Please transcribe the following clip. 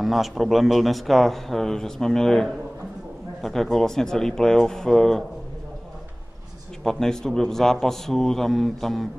Náš problém byl dneska, že jsme měli tak jako vlastně celý playoff špatný vstup do zápasu, tam.